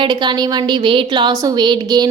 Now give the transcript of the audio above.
కానివ్వండి, weight loss, weight gain.